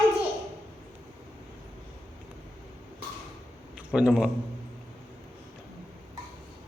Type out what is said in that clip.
கொஞ்சமாக.